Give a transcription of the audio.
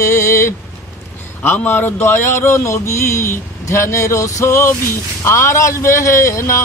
আমার দয়ার নবী ধ্যানের ছবি আর আসবে না।